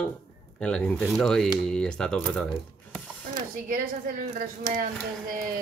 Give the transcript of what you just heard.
En la Nintendo y está a tope otra vez. Bueno, si quieres hacer el resumen antes de.